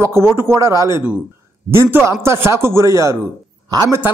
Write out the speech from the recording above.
ఒక్క ఓటు కూడా రాలేదు. దీంతో అంతా షాకు గురయ్యారు. ఆమె తన